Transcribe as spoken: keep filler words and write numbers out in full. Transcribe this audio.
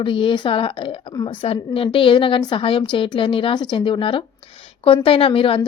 ఏ సలహా అంటే ఏదైనా కానీ సహాయం చేయట్లేదు, నిరాశ చెంది ఉన్నారో కొంతైనా మీరు అందు.